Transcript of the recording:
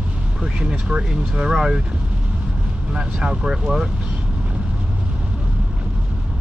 Pushing this grit into the road, and that's how grit works.